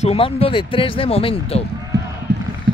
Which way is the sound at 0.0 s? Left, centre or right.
Left.